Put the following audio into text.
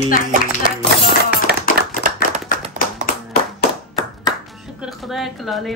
شکر خدای که لاله.